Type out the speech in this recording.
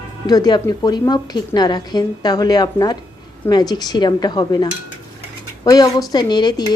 যদি আপনি পরিমাপ ঠিক না রাখেন তাহলে আপনার ম্যাজিক সিরামটা হবে না। ওই অবস্থায় নেড়ে দিয়ে।